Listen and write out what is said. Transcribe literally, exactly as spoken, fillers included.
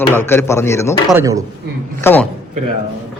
ആൾക്കാർ പറഞ്ഞിരുന്നു. പറഞ്ഞോളൂ, കമോൺ.